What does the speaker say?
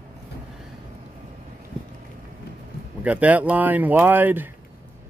We got that line wide.